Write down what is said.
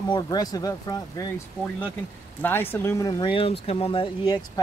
More aggressive up front, very sporty looking. Nice aluminum rims come on that EX.